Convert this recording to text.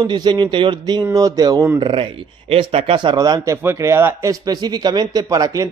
Un diseño interior digno de un rey. Esta casa rodante fue creada específicamente para clientes.